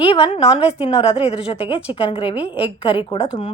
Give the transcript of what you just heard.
Even non veg ತಿನ್ನೋರಾದರೆ ಇದ್ರ ಜೊತೆಗೆ chicken gravy, egg curry ಕೂಡ ತುಂಬ.